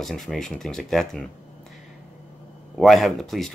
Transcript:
Information, things like that, then why haven't the police